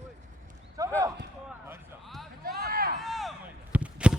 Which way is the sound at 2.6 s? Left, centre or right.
Right.